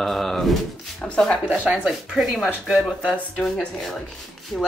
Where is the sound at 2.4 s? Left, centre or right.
Centre.